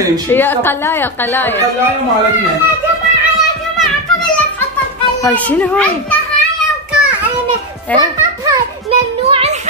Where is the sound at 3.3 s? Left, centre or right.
Centre.